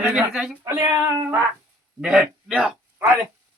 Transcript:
અલ્યા. બે. બે. અરે.